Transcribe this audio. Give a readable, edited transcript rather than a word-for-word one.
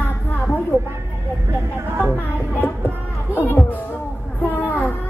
ค่ะเพราะอยู่บ้านกันเดือดเทียนกันก็ต้องมาอยู่แล้วค่ะนี่ โอ้โห ค่ะ